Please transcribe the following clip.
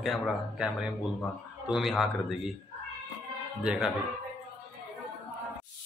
कैमरे में बोलूँगा तो मम्मी हाँ कर देगी। देखना अभी।